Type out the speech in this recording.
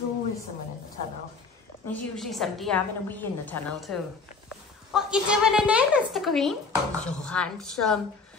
There's always someone in the tunnel. There's usually somebody having a wee in the tunnel too. What you doing in there, Mr. Green? So handsome.